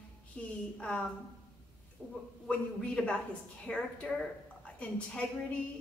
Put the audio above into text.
He, when you read about his character, integrity.